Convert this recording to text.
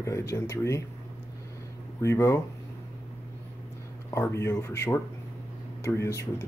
Guy Gen 3, Revo, RVO for short. 3 is for the